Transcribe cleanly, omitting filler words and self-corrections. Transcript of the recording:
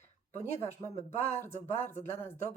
Ponieważ mamy bardzo, bardzo dla nas dobry